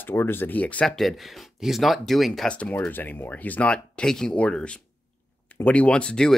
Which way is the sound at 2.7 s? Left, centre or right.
Left.